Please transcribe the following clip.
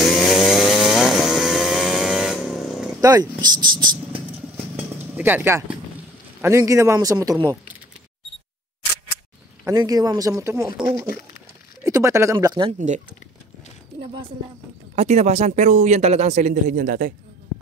Toy! Psst, psst, psst. Lika, lika. Ano yung ginawa mo sa motor mo? Ano yung ginawa mo sa motor mo? Oh, ito ba talaga ang block niyan? Hindi. Tinabasan lang po ito. Ah, tinabasan. Pero yan talaga ang cylinder head niyan dati.